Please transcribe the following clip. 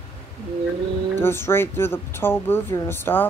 Go straight through the toll booth. You're going to stop.